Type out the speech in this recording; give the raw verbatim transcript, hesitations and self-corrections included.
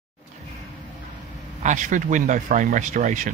Ashford window frame restoration.